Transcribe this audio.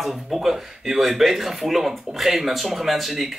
Boeken. Je wil je beter gaan voelen, want op een gegeven moment, sommige mensen die ik